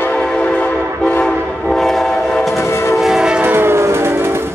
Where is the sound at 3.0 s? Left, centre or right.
Centre.